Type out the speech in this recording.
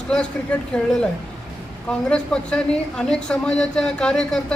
Class cricket खेळलेलं आहे. काँग्रेस पक्षाने अनेक समाजाच्या कार्यकर्त्यांना.